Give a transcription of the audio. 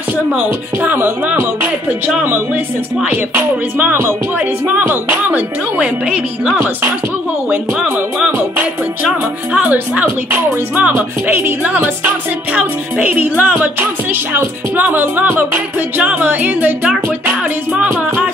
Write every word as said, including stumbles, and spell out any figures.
To moan. Llama, llama, red pajama, listens quiet for his mama. What is mama llama doing? Baby llama starts boo-hooing. Llama, llama, red pajama, hollers loudly for his mama. Baby llama stomps and pouts. Baby llama jumps and shouts. Llama, llama, red pajama, in the dark without his mama. I